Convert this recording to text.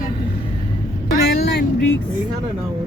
Rail line bricks. এইখানে না।